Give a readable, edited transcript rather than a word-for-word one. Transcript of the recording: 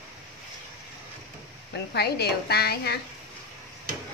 Mình khuấy đều tay ha.